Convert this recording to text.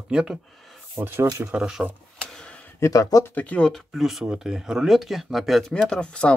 Нету. Вот все очень хорошо. Итак, вот такие вот плюсы у этой рулетки на 5 метров. Сам